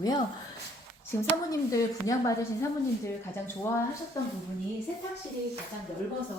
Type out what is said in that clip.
지금 사모님들 분양받으신 사모님들 가장 좋아하셨던 부분이 세탁실이 가장 넓어서.